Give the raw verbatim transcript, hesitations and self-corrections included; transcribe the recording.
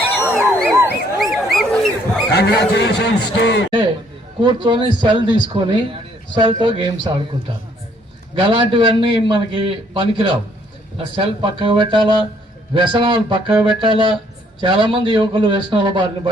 Congratulations to కూర్చొని cell తీసుకొని సెల్తో games ఆడుకుంటారు. అలాంటివన్నీ మనకి పనికిరావు. ఆ సెల్ పక్కకు పెట్టాలా, వ్యసనాలు పక్కకు పెట్టాలా. చాలామంది యువకులు వ్యసనాల బారిన.